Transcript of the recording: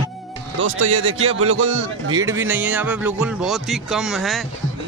दोस्तों ये देखिए बिल्कुल भीड़ भी नहीं है यहाँ पे, बिल्कुल बहुत ही कम है।